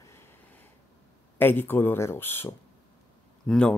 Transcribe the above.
È di colore rosso, non